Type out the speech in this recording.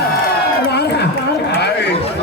Lara. Ay.